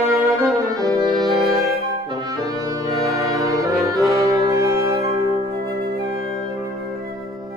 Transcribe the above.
(no speech)